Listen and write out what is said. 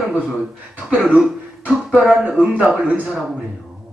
것을 특별한 응답을 은사라고 그래요.